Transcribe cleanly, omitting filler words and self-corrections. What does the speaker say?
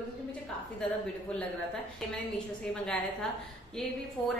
क्योंकि मुझे काफी ज्यादा ब्यूटीफुल लग रहा था। ये मैंने मीशो से ही मंगाया था। ये भी 4।